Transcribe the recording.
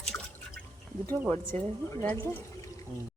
দুটো পড়ছে রাজা।